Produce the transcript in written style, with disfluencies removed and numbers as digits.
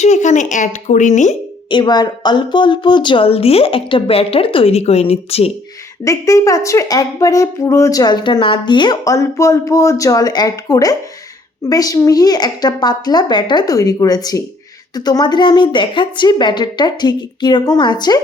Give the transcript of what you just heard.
এখানে অ্যাড করিনি। এবার অল্প অল্প জল দিয়ে একটা ব্যাটার তৈরি করে নিচ্ছি। দেখতেই পাচ্ছ একবারে পুরো জলটা না দিয়ে অল্প অল্প জল অ্যাড করে বেশ মিহি একটা পাতলা ব্যাটার তৈরি করেছি। তো তোমাদের আমি দেখাচ্ছি ব্যাটারটা ঠিক কীরকম আছে।